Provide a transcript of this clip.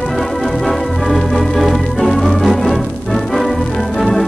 (no speech)